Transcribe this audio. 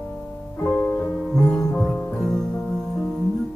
งามประกาย